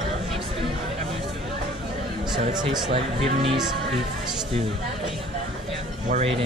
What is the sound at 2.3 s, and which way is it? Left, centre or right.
Speech, centre.